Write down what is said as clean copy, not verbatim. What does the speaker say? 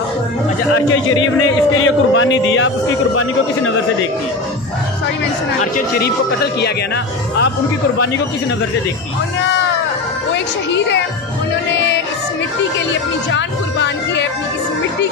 अच्छा, अरशद शरीफ ने इसके लिए कुर्बानी दी, आप उसकी कुर्बानी को किस नज़र से देखती हैं? सॉरी, मैंने सुना। अरशद शरीफ को कत्ल किया गया ना, आप उनकी कुर्बानी को किस नज़र से देखती हैं? वो एक शहीद है, उन्होंने इस मिट्टी के लिए अपनी जान कुर्बान की है, अपनी इस मिट्टी।